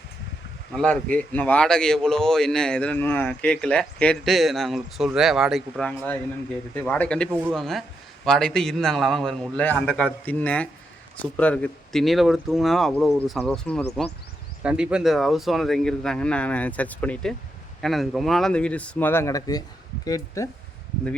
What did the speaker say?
நல்லாயிருக்கு. இன்னும் வாடகை எவ்வளோ என்ன எதுன்னு இன்னும் நான் கேட்கல. கேட்டுட்டு நான் உங்களுக்கு சொல்கிறேன். வாடகை விட்றாங்களா என்னென்னு கேட்டுட்டு. வாடகை கண்டிப்பாக விடுவாங்க. வாடகை தான் இருந்தாங்களா? வாங்க பாருங்க உள்ளே அந்த காலத்து திண்ணை சூப்பராக இருக்குது. திண்ணையில் ஒரு தூங்கினாலும் அவ்வளோ ஒரு சந்தோஷமாக இருக்கும். கண்டிப்பாக இந்த ஹவுஸ் ஓனர் எங்கே இருக்கிறாங்கன்னு நான் சர்ச் பண்ணிவிட்டு, ஏன்னா ரொம்ப நாளாக அந்த வீடு சும்மா தான் கிடக்கு, கேட்டுட்டு இந்த.